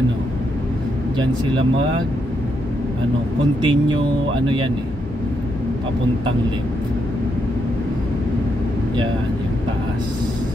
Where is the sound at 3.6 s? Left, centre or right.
Centre.